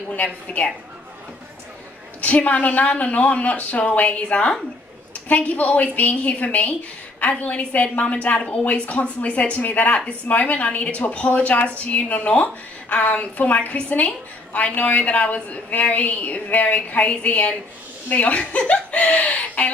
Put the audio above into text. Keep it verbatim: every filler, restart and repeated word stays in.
Will never forget. To my nona, nono, I'm not sure where you are. Thank you for always being here for me. As Eleni said, Mum and Dad have always constantly said to me that at this moment I needed to apologise to you, Nono, um, for my christening. I know that I was very, very crazy and and.